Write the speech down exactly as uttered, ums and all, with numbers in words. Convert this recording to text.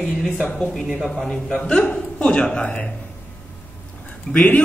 Easily सबको पीने का पानी उपलब्ध हो जाता है। बेरी।